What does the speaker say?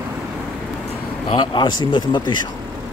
عاصمة مطيشة.